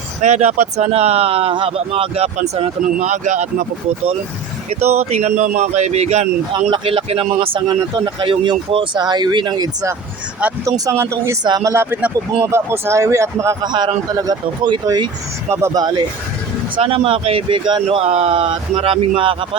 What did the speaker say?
Kaya dapat sana maagapan sana ito ng maaga at mapuputol. Ito, tingnan mo mga kaibigan, ang laki-laki ng mga sanga na to, nakayungyong po sa highway ng EDSA. At itong sanga tong isa, malapit na po bumaba po sa highway at makakaharang talaga to kung ito'y mababali. Sana mga kaibigan, no, at maraming makakapan.